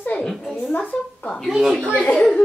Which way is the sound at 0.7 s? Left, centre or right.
Left.